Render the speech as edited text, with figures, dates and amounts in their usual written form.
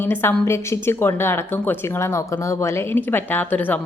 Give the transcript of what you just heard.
ഇങ്ങനെ സംരക്ഷിച്ച് കൊണ്ട് നടക്കും കൊച്ചുങ്ങളെ നോക്കുന്നത് പോലെ എനിക്ക് പറ്റാത്തൊരു സംഭവം.